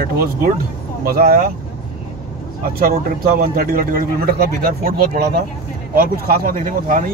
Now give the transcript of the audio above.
It was good, मज़ा आया, अच्छा रोड ट्रिप था। 130 30 किलोमीटर का। बीदर फोर्ट बहुत बड़ा था और कुछ खास वहाँ देखने को था नहीं।